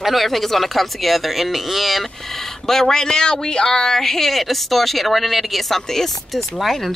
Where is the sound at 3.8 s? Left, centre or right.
Centre.